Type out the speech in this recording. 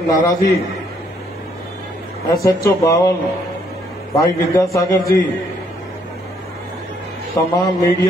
नाराजी, SHO Bawal भाई विद्यासागर जी, तमाम मीडिया।